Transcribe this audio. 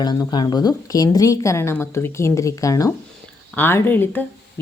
ಕಾಣ್ಬೋದು. ಕೇಂದ್ರೀಕರಣ ಮತ್ತು ವಿಕೇಂದ್ರೀಕರಣವು ಆಡಳಿತ.